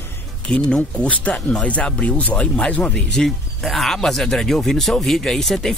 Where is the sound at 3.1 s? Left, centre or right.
Centre.